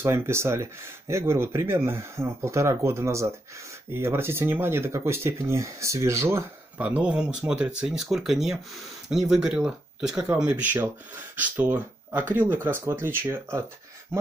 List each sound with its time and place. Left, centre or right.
0.0 s speech: right
6.8 s speech: centre